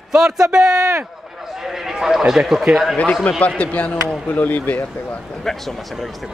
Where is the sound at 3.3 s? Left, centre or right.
Left.